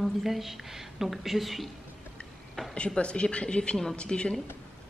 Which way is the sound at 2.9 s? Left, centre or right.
Left.